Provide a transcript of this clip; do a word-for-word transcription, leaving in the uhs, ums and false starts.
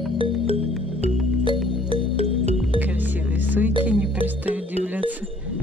Красивые сойки, не перестаю удивляться.